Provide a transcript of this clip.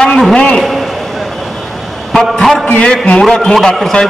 हूं, पत्थर की एक मूरत हूं। डॉक्टर साहब।